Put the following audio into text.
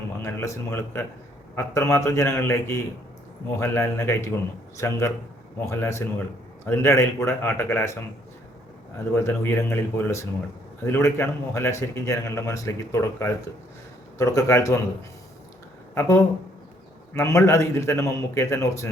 അങ്ങനെയുള്ള സിനിമകളൊക്കെ അത്രമാത്രം ജനങ്ങളിലേക്ക് മോഹൻലാലിനെ കയറ്റിക്കൊണ്ടു. ശങ്കർ മോഹൻലാൽ സിനിമകൾ, അതിന്റെ ഇടയിൽ കൂടെ ആട്ടക്കലാശം, അതുപോലെ തന്നെ ഉയരങ്ങളിൽ പോലുള്ള സിനിമകൾ, അതിലൂടെയൊക്കെയാണ് മോഹൻലാൽ ശരിക്കും ജനങ്ങളുടെ മനസ്സിലേക്ക് തുടക്കകാലത്ത് വന്നത്. അപ്പോൾ നമ്മൾ അത് ഇതിൽ തന്നെ മമ്മൂക്കയെ തന്നെ ഉറച്ചു.